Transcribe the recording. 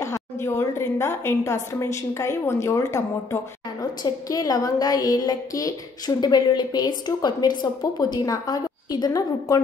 ಒಂದು 7ರಿಂದ 8 ಹಸಿರು ಮೆಣಸಿನ್ಕಾಯಿ, ಒಂದು 7 ಟೊಮೊಟೊ. ನಾನು ಚಕ್ಕೆ, ಲವಂಗ, ಏಲಕ್ಕಿ, ಶುಂಠಿ ಬೆಳ್ಳುಳ್ಳಿ ಪೇಸ್ಟು, ಕೊತ್ತಂಬರಿ ಸೊಪ್ಪು, ಪುದೀನ ಹಾಗೆ ಇದನ್ನು ರುಬ್ಕೊಂಡು.